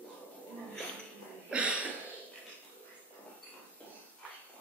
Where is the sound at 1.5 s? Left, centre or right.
Right.